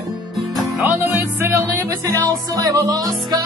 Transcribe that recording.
Он выцвел, но не потерял своего лоска.